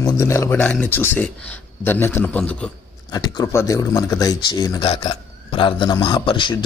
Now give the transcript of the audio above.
ముందు నిలబడి ఆయన్ని చూసే ధన్యతను పొందుకో. అటు కృప దేవుడు మనకు దయచేయునుగాక. ప్రార్థన. మహాపరిశుద్ధ.